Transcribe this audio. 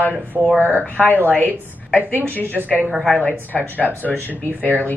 For highlights, I think she's just getting her highlights touched up, so it should be fairly